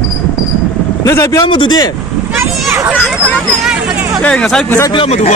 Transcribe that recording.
ꯅꯣꯏ ꯉꯁꯥꯏ ꯄꯤꯔꯝꯕꯗꯨꯗꯤ? ꯉꯁꯥꯏ ꯄꯤꯔꯝꯕꯗꯨꯕꯣ?